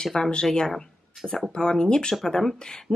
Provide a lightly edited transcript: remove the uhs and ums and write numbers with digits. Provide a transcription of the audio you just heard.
Wam, że ja za upałami nie przepadam.